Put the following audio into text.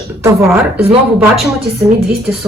Товар. Знову бачимо ті самі 240.